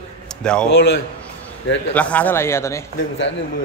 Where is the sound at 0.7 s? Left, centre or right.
Left.